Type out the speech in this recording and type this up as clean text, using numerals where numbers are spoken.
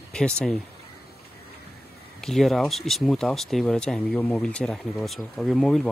Face चाहिँ clear आओस्, smooth आओस्, त्यही भएर चाहिँ हामी यो मोबिल चाहिँ राख्ने गर्छौँ। अब यो मोबिल।